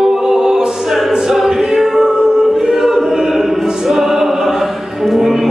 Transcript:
Senza più violenza. Un